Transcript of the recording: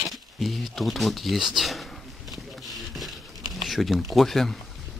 И тут вот есть еще один кофе.